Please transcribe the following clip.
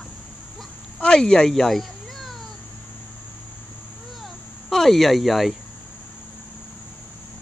Ay, ay, ay. Ay, ay, ay.